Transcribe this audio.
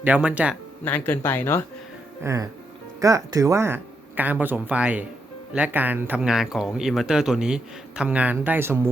เดี๋ยวมันจะนานเกินไปเนาะ ก็ถือว่าการผสมไฟ และการทำงานของอินเวอร์เตอร์ตัวนี้ทำงานได้ smooth.